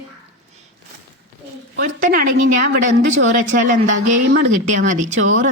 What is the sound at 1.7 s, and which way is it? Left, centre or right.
A woman's voice, right.